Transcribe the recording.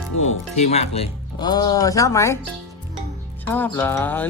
โอ้เท่มากเลย เออชอบไหม ชอบเหรอ?